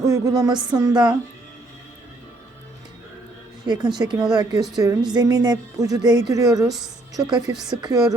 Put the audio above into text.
Uygulamasında yakın çekim olarak gösteriyorum. Zemine ucu değdiriyoruz. Çok hafif sıkıyoruz.